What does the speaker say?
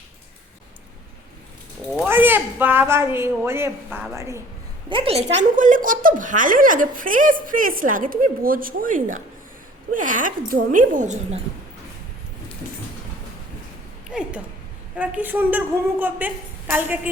ওরে বাবা রে, ওরে বাবা রে, দেখলে চানু করলে কত ভালো লাগে, ফ্রেশ ফ্রেশ লাগে। তুমি বোঝোই না, তুমি একদমই বোঝো না। এই তো এবার কি সুন্দর ঘুমু করবে কালকে।